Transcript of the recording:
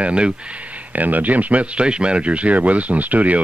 New. And Jim Smith, station manager, is here with us in the studio.